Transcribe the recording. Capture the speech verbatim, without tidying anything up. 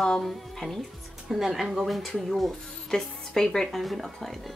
Um, pennies. And then I'm going to use this favorite. I'm gonna apply this.